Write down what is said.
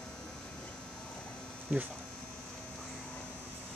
You're fine.